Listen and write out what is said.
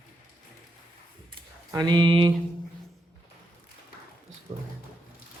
आणि.